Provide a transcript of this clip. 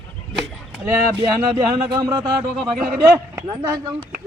એટલે આ બેહના બેહના કામ તારા ટોકા ભાગી નાખી બે. ના ના.